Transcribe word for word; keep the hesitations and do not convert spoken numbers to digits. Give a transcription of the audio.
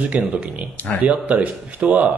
受験の時に出会った人は。